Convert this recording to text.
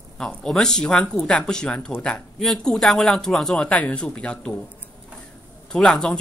哦，我们喜欢固氮，不喜欢脱氮，因为固氮会让土壤中的氮元素比较多，土壤中。